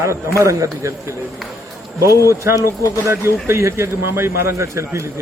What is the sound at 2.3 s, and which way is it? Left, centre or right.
A man's voice, right.